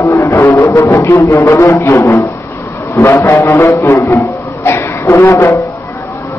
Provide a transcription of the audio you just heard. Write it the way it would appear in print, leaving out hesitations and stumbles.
ڏٺو هوندو ته فقير کي وڏو ڪيئن ٿو، بادشاهه کي وڏو ڪيئن ٿي، انهيء ته.